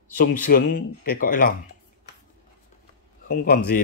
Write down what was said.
Sung sướng cái cõi lòng, không còn gì.